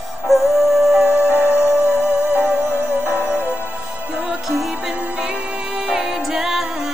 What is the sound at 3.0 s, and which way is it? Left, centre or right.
Music, right.